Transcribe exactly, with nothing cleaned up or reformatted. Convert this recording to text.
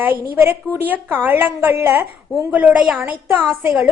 இனி வரக்கூடிய காலங்கள்ல உங்களுடைய அனைத்து ஆசைகளும்.